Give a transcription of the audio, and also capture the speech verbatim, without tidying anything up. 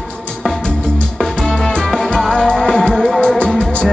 I heard you.